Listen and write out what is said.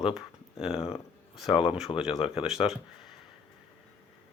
Alıp sağlamış olacağız arkadaşlar.